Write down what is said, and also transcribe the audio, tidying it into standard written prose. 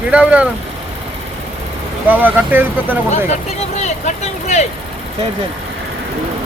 ശ്രീരാപുരാണ്. വാ വാ, കട്ട് ചെയ്ത് ഇപ്പം തന്നെ കൊടുത്തേക്കാം. ശരി ശരി.